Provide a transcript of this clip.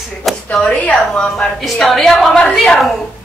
Ιστορία μου, αμαρτία. Ιστορία μου, αμαρτία μου.